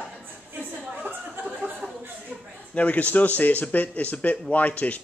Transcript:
Now we can still see it's a bit whitish.